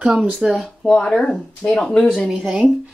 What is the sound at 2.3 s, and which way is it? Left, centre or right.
Speech, right.